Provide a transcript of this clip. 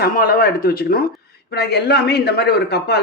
சம அளவாக எடுத்து வச்சுக்கணும். இப்போ நான் எல்லாமே இந்த மாதிரி ஒரு கப்பால்.